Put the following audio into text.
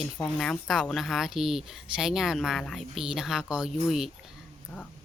เป็นฟองน้ำเก่านะคะ ที่ใช้งานมาหลายปีนะคะ ก็ยุ่ย ก็